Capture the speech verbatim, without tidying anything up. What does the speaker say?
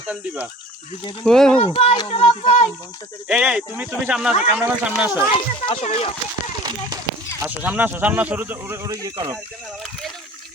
দিবা। এই এই তুমি তুমি সামনে আসো, ক্যামেরাম্যান সামনে আসো। আসো ভাইয়া, আসো সামনে আসো, সামনে আসো, ওরে ওরে ওরে ইয়ে করো।